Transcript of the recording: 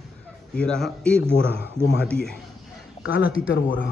ये रहा एक, वो रहा, वो मादी है, काला तीतर वो रहा।